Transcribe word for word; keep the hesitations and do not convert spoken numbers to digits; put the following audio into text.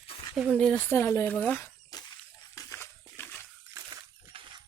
तर म्हणजे रस्त्यावर आलो आहे बघा.